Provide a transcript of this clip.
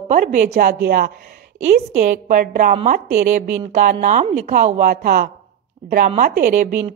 पर भेजा गया। इस केक पर ड्रामा तेरे बिन का नाम लिखा हुआ था। ड्रामा तेरे बिन।